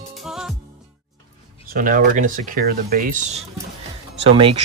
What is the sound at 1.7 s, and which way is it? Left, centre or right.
Speech, right.